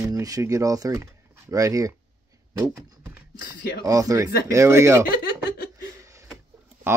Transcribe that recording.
And we should get all three right here. Nope. Yep, all three. Exactly. There we go.